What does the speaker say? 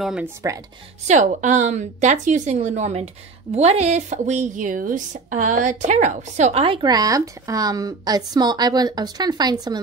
Lenormand spread. So that's using Lenormand. What if we use tarot? So I grabbed a small, I was trying to find some of